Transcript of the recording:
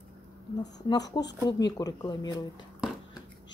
На вкус клубнику рекламирует.